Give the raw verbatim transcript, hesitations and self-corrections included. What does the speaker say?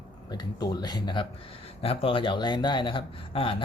ไปถึงตูดเลยนะครับนะครับ ก็เขย่าแรงได้นะครับอ่า